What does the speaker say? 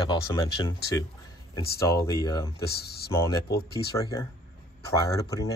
I've also mentioned to install the this small nipple piece right here prior to putting